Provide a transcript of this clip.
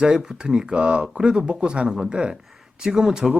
붙으니까 그래도 먹고 사는 건데 지금은 저급.